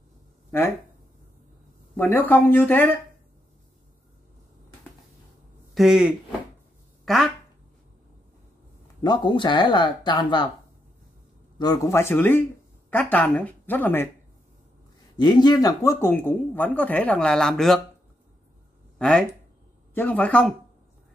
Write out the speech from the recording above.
Đấy. Mà nếu không như thế đấy thì cát nó cũng sẽ là tràn vào, rồi cũng phải xử lý cát tràn nữa, rất là mệt. Dĩ nhiên là cuối cùng cũng vẫn có thể rằng là làm được. Đấy, chứ không phải không.